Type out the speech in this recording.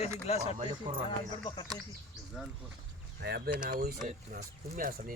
మళ్ళీ కుర్ర. ఆ అబ్బాయి నా వయసు, నా కుమ్మేస్తాను.